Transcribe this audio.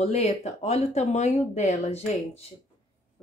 Borboleta, olha o tamanho dela, gente.